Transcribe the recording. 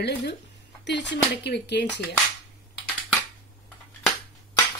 ഇത് തിരിച്ച് മടക്കി വെക്കുകയും ചെയ്യാം.